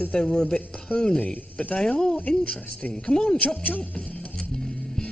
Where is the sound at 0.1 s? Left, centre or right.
Left.